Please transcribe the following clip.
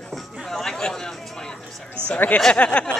Well, I go on the 20th, I'm sorry. Sorry.